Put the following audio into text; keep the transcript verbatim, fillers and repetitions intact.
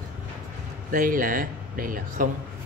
Đây là đây là không.